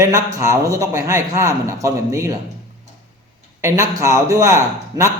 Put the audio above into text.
นักข่าวก็ต้องไปให้ค่ามันอะคนแบบนี้เหรอ ไอ้นักข่าวที่ว่านัก